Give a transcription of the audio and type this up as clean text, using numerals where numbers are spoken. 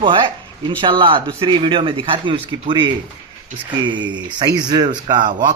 वो है। इंशाल्लाह दूसरी वीडियो में दिखाती हूँ उसकी पूरी, उसकी साइज, उसका वॉक।